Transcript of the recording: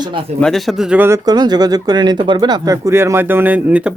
ভাইদের সাথে যোগাযোগ করবেন, যোগাযোগ করে নিতে পারবেন। আপনার কুরিয়ার মাধ্যমে নিতে।